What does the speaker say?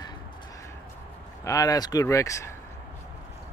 Ah, that's good, Rex.